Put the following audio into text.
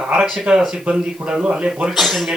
ಆರಕ್ಷಕ ಸಿಬ್ಬಂದಿ ಕೂಡ ಅಲ್ಲೇ ಪೊಲೀಸ್ ಸ್ಟೇಷನ್ ಮೇಲೆ.